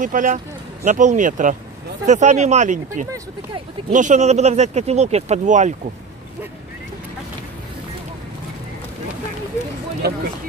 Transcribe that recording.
Поля на полметра. Це самі маленькі. Понимаешь, вот такі. Ну що, треба було взяти котелок, як під вуальку. Тем более.